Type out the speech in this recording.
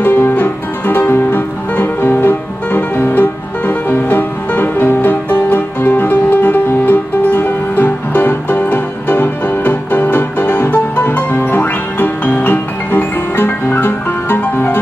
(no speech)